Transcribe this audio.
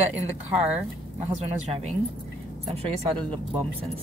In the car, my husband was driving, so I'm sure you saw the little bumps and